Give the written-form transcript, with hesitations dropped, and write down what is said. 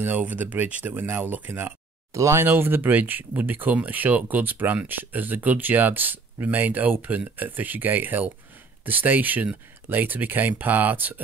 Over the bridge that we're now looking at. The line over the bridge would become a short goods branch as the goods yards remained open at Fishergate Hill. The station later became part